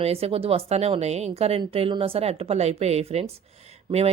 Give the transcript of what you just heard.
వేసే కొద్ది వస్తానే ఉన్నాయి. ఇంకా 2 ట్రేలు ఉన్నా సరే అరటిపళ్ళు అయిపోయాయి ఫ్రెండ్స్. మేము.